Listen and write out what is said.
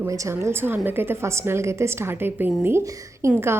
My channel. So అన్నకైతే first నెలకైతే start అయిపోయింది. ఇంకా.